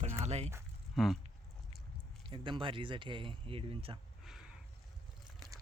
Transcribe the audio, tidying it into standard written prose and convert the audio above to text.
पण आलाय. एकदम भारी रिझल्ट आहे एडविनचा.